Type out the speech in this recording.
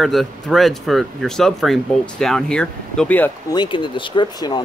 The threads for your subframe bolts down here. There'll be a link in the description on